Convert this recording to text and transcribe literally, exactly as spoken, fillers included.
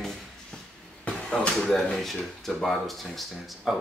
Else of that nature to buy those tank stands. I